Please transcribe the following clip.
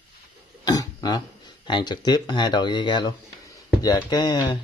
Đó, hàng trực tiếp hai đầu dây ra luôn. Và cái.